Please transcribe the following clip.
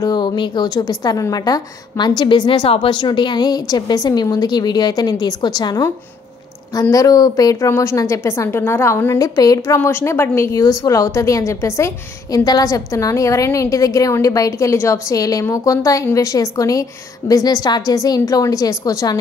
మీకు చూపిస్తారనమాట. మంచి business opportunity అని చెప్పేసి మీ ముందుకు ఈ వీడియో అయితే నేను తీసుకొచ్చాను. అందరూ పెయిడ్ ప్రమోషన్ అని చెప్పేసి అంటున్నారు. అవునండి, పెయిడ్ ప్రమోషనే, బట్ మీకు యూస్ఫుల్ అవుతుంది అని చెప్పేసి ఇంతలా చెప్తున్నాను. ఎవరైనా ఇంటి దగ్గరే ఉండి బయటికి వెళ్ళి జాబ్స్ చేయలేము, కొంత ఇన్వెస్ట్ చేసుకొని బిజినెస్ స్టార్ట్ చేసి ఇంట్లో ఉండి చేసుకోవచ్చు అని.